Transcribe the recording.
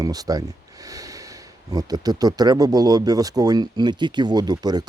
стані. От, то треба було обов'язково не тільки воду перекрити,